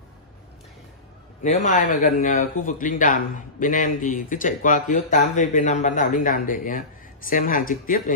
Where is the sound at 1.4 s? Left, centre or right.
Left.